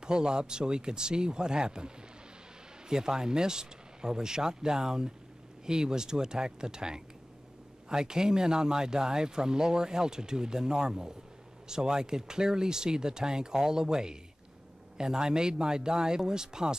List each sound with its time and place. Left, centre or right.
0.0 s speech: right
2.9 s speech: right